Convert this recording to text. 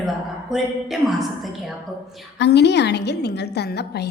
ഒഴിവാക്കാം. ഒരൊറ്റ മാസത്തെ ഗ്യാപ്പ്. അങ്ങനെയാണെങ്കിൽ നിങ്ങൾ തന്ന പൈസ.